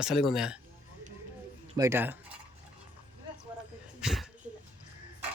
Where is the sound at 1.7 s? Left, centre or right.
Centre.